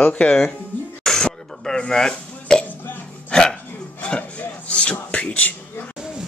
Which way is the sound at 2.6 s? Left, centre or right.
Left.